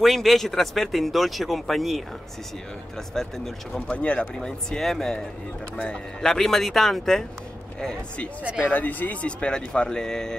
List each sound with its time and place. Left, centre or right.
0.0 s speech: centre
3.2 s speech: centre
3.8 s speech: left
4.4 s a man's voice: centre
6.2 s a man's voice: centre
8.6 s a man's voice: left; by 10.3 s centre